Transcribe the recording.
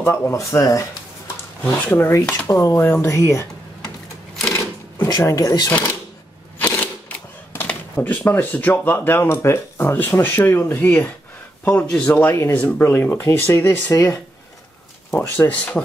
That one off there. I'm just going to reach all the way under here and try and get this one. I've just managed to drop that down a bit, and I just want to show you under here. Apologies, the lighting isn't brilliant, but can you see this here? Watch this.